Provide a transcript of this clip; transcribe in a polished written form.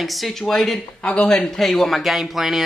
Situated, I'll go ahead and tell you what my game plan is.